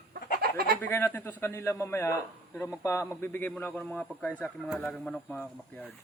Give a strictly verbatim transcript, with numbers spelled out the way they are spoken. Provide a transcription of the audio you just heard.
So, ibibigay natin to sa kanila mamaya, pero magpa, magbibigay muna ako ng mga pagkain sa aking mga alagang manok, mga kabakyard.